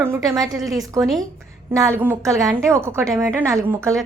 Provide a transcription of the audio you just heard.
2 టమాటాలు తీసుకొని 4 ముక్కలుగా, అంటే ఒక్కొక్క టమాటో 4 ముక్కలుగా.